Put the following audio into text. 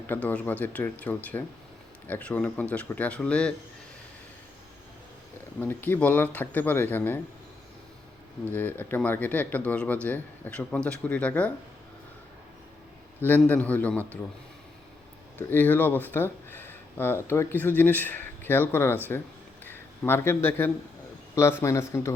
1টা 10 বাজে ট্রেড চলছে, 149 কোটি। আসলে মানে কি বলার থাকতে পারে এখানে, যে একটা মার্কেটে 1টা 10 বাজে 150 কোটি টাকা লেনদেন হইল মাত্র। তো এই হলো অবস্থা। তবে কিছু জিনিস খেয়াল করার আছে। মার্কেট দেখেন প্লাস মাইনাস কিন্তু।